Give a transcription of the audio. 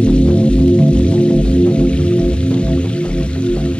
(no speech)